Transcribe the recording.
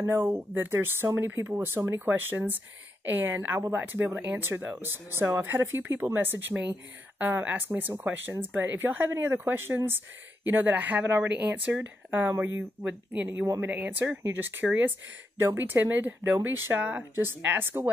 Know that there's so many people with so many questions, and I would like to be able to answer those. So I've had a few people message me, ask me some questions, but if y'all have any other questions, you know, that I haven't already answered, or you would, you know, you want me to answer, you're just curious, don't be timid, don't be shy, just ask away.